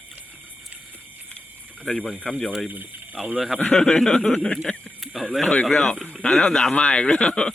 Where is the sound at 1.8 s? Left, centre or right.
Left.